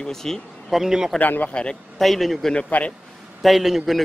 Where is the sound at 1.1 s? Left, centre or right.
Left.